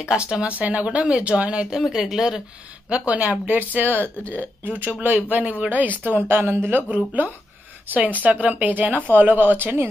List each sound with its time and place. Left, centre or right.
0.0 s speech: centre
0.6 s speech: right
1.7 s speech: centre
2.9 s speech: right
6.2 s speech: right
6.9 s speech: right